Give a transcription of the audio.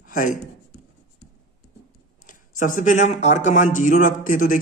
है। सबसे पहले हम आर का मान 0 रखते हैं तो देखिए।